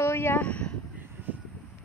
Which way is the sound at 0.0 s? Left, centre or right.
Left.